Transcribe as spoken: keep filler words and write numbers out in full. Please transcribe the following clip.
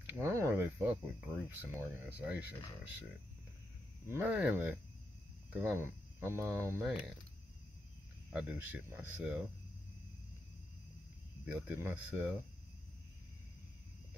I don't really fuck with groups and organizations and shit. Mainly because I'm, I'm my own man. I do shit myself. Built it myself.